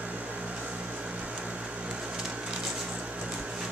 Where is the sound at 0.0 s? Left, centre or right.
Right.